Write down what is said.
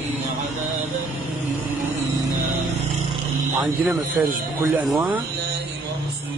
عندنا مفارش بكل أنواعها.